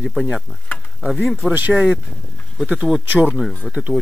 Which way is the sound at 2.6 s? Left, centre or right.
Centre.